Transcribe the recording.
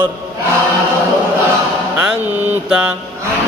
আংতা।